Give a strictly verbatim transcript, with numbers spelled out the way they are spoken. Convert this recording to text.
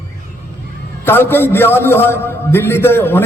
কালকেই দিওয়ালি হয় দিল্লিতে অনেক।